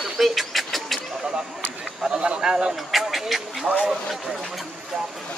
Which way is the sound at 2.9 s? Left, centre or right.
Centre.